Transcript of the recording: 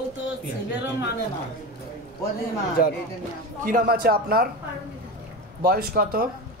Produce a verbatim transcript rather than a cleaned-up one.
তো ছেলেরও মানে না। যান। কি নাম আছে আপনার? বয়স কত?